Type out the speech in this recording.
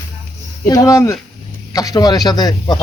এগুলো কাস্টমারের সাথে কথা।